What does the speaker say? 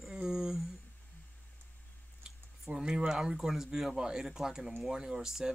For me, right, I'm recording this video about 8 o'clock in the morning or 7.